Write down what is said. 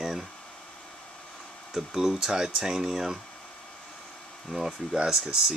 The blue titanium. I don't know if you guys can see.